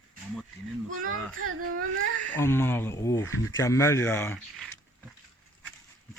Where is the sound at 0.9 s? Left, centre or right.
Right.